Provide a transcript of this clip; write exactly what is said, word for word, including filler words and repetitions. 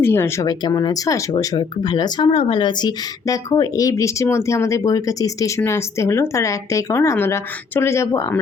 Everyone, সবাই কেমন আছো? আশা করি সবাই খুব ভালো আছো, আমরাও ভালো আছি। দেখো, এই বৃষ্টির মধ্যে আমাদের বহির্গাছি স্টেশনে আসতে হলো, তার একটাই কারণ, আমরা চলে যাব। আমরা।